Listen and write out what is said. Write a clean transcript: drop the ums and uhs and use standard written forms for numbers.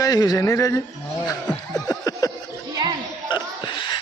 કઈ છે નીરજ?